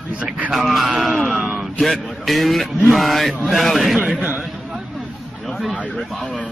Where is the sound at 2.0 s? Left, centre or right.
Centre.